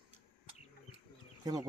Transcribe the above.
Kema.